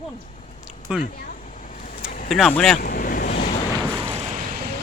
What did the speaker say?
พุ่น พี่น้องเพิ่นเนี่ย